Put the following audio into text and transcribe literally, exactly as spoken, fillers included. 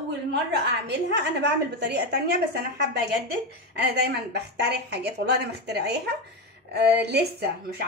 أول مرة اعملها، أنا بعمل بطريقة تانية بس أنا حابة أجدد. أنا دايما بخترع حاجات، والله أنا مخترعاها آه لسه مش.